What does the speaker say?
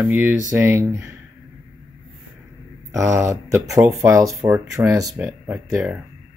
I'm using the profiles for Transmit right there.